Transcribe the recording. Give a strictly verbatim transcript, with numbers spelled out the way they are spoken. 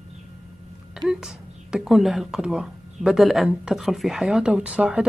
أنت تكون له القدوة بدل أن تدخل في حياته وتساعده.